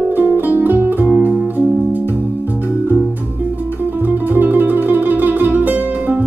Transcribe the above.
(no speech)